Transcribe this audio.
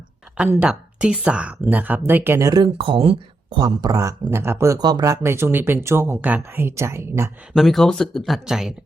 อันดับที่3นะครับได้แก่ในเรื่องของความรักนะครับความรักในช่วงนี้เป็นช่วงของการให้ใจนะมันมีความรู้สึกอึดอัดใจ